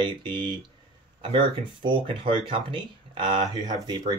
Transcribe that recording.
The American Fork and Hoe Company, who have the